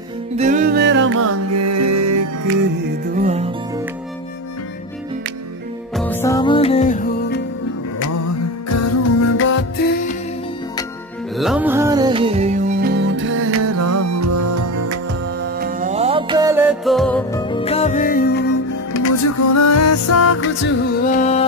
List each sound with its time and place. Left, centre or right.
0.4 s music: right
1.2 s music: right
3.2 s music: right
5.9 s music: centre; by 7.4 s left
8.6 s music: left
11.3 s music: centre; by 15.0 s right
15.6 s music: right; by 17.4 s centre
17.4 s music: centre; by 18.6 s left
18.9 s music: left
20.3 s music: left